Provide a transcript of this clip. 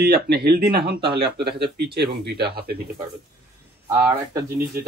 আপনি হেলদি না হন তাহলে আপনি দেখা যায় পিঠে এবং দুইটা হাতে দিতে পারবেন। আর একটা জিনিস যেটা